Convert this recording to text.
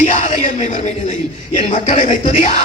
முடியாத ஏழ்மை வறுமை நிலையில் என் மக்களை வைத்தது யார்?